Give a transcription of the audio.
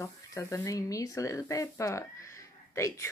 Softer than Amy's a little bit, but they